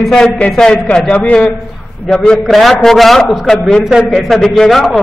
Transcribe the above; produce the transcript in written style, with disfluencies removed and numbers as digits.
Size कैसा है इसका, जब ये क्रैक होगा उसका ग्रेन साइज कैसा दिखेगा। और।